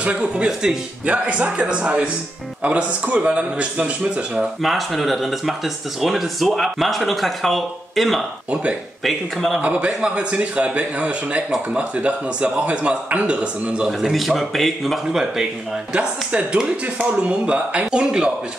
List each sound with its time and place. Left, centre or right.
0.0 s a man's voice: right
0.5 s speech: centre
1.0 s a man's voice: right
4.6 s speech: centre
9.6 s a man's voice: right
14.1 s speech: centre
15.0 s speech: centre
15.9 s a man's voice: right